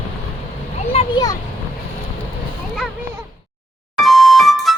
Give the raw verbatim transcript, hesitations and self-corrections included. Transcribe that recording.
I love you. I love you.